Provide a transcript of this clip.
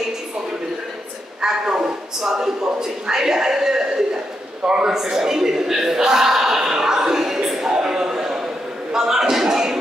For women abnormal. So അതിൽ കുറച്ച് അതിൽ ഇതില്ല. ടോളറൻസ് ഇല്ല. അതാണ് ഞാൻ.